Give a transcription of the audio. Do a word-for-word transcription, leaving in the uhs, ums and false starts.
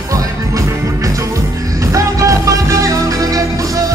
Bible when me put me to. Thank God for the day I'm gonna get push.